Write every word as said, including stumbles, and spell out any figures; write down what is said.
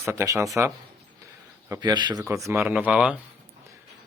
Ostatnia szansa. Bo pierwszy wykot zmarnowała.